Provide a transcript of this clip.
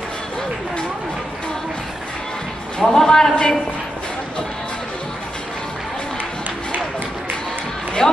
Oma varsi. Leo.